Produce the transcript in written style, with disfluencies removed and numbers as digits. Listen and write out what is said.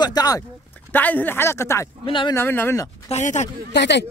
تعال تعال الحلقة، تعال منا منا منا منا، تعال تعال تعال تعال.